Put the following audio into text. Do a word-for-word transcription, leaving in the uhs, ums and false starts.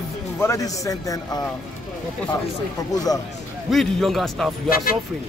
We've already sent them our, our proposal. We, the younger staff, we are suffering.